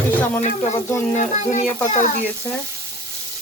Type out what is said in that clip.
সামান্য একটু আবার ধনিয়া পাতাও দিয়েছে।